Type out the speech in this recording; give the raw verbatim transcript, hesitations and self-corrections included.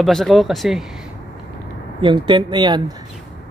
Labas ako kasi yung tent na yan.